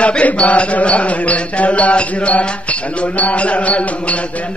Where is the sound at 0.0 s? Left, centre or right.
Left.